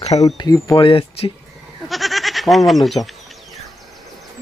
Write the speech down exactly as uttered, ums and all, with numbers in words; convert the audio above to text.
ସକାଳୁ ଉଠିକି ପଳେଇ ଆସିଛି। କ'ଣ ବନଉଛ?